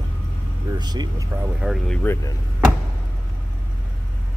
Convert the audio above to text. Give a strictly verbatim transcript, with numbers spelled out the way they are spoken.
Rear seat was probably hardly ridden in.